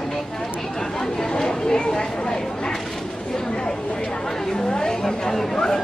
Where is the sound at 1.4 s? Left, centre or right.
Left.